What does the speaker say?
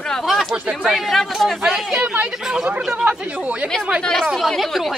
Вас Ми маємо право сказати. А яке маєте право продавати його? Яке маєте право? Я сказала, не трогайте.